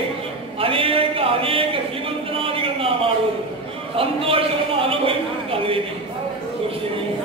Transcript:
ಅನೇಕ ಅನೇಕ ಶ್ರೀಮಂತನಾದಿಗಳನ್ನ ಮಾಡುವುದು ಸಂತೋಷವನ್ನು ಅನುಭವಿಸುವುದು ಅಲ್ವೇನೆ ಸುಶೀಲಿ.